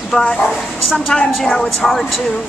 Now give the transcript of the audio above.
But sometimes, you know, it's hard to